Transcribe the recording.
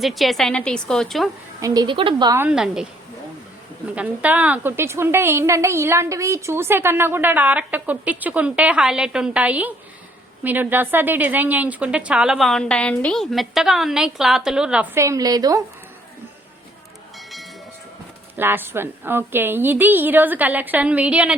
Visit చేసి అయినా తీసుకోవచ్చు. అండ్ ఇది కూడా బాగుందండి. మీకంతా కుట్టించుకుంటే ఏంటంటే, ఇలాంటివి చూసే కన్నా కూడా డైరెక్ట్ కుట్టించుకుంటే హైలైట్ ఉంటాయి. మీరు డ్రెస్ అది డిజైన్ చేయించుకుంటే చాలా బాగుంటాయండి. మెత్తగా ఉన్నాయి క్లాతులు, రఫ్ ఏం లేదు. Last one. Okay, ఇది ఈరోజు కలెక్షన్. వీడియో.